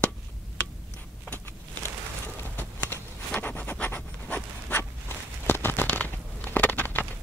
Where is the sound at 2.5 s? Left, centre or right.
Left.